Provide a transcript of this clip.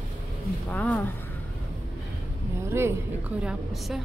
Va. Gerai, į kurią pusę?